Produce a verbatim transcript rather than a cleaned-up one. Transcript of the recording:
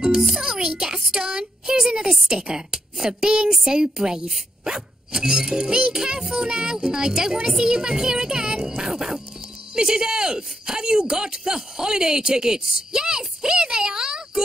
Sorry, Gaston. Here's another sticker for being so brave. Be careful now. I don't want to see you back here again. Missus Elf, have you got the holiday tickets? Yes, here they are.